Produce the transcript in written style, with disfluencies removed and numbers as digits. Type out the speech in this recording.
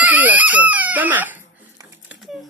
Y 8. Toma.